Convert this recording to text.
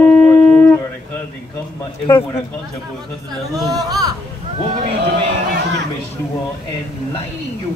Cousin, come my everyone, concept cousin. Welcome you, Jermaine, Miss Luau, and lighting your.